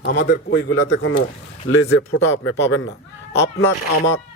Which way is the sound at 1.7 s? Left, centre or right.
Left.